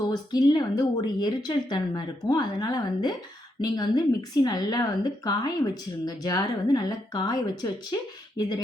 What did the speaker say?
ஸ்கின்ல வந்து ஒரு எரிச்சல் தன்மை இருக்கும். அதனால் வந்து நீங்கள் வந்து மிக்சி நல்லா வந்து காய வச்சுருங்க. ஜாரை வந்து நல்லா காய வச்சு வச்சு இது.